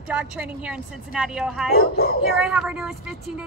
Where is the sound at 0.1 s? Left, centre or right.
Centre.